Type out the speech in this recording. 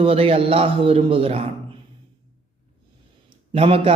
அல்லாஹ் விரும்புகிறான். நமக்கு.